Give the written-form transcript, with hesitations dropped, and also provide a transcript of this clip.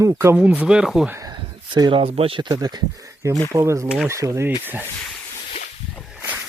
Ну, кавун зверху цей раз, бачите, так йому повезло. Ось, дивіться.